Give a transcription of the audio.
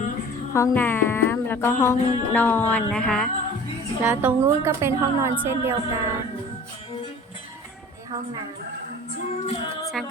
ห้องน้ำแล้วก็ห้องนอนนะคะ แล้วตรงนู้นก็เป็นห้องนอนเช่นเดียวกัน ในห้องน้ำช่าง